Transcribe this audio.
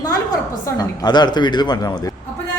നാല് പർപ്പസ് ആണ് എനിക്ക്. അത് അടുത്ത വീഡിയോയിൽ പറഞ്ഞാൽ മതി. അപ്പൊ ഞാൻ.